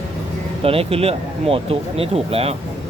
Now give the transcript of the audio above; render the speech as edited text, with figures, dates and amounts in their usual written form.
ตอนนี้คือเลือกโหมดถูกนี่ถูกแล้ว